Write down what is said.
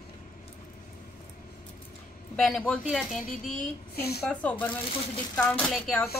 बहनें बोलती रहती हैं दीदी सिंपल सोबर में भी कुछ डिस्काउंट लेके आओ, तो।